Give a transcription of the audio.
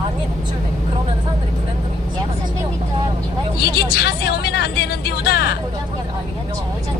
많이 노출돼요. 그러면 사람들이 브랜드로 약 300m 앞 이마트 이게 차 세우면 안 되는데 우다. 고덕역 방면 좌회전.